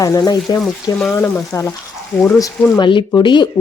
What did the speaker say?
என்னென்னா இதுதான் முக்கியமான மசாலா. 1 ஸ்பூன் மல்லிப்பொடி,